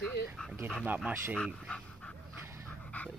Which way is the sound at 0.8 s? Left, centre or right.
Right.